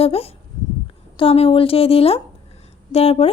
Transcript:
হবে। তো আমি উল্টে দিলাম, দেওয়ার পরে।